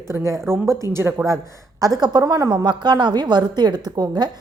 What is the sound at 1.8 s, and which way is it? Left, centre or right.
Speech, right.